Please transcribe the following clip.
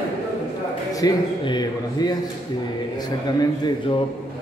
Sí, buenos días. Exactamente, yo